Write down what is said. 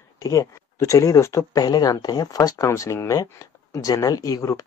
ठीक है, तो चलिए दोस्तों पहले जानते हैं फर्स्ट काउंसलिंग में जनरल ई ग्रुप।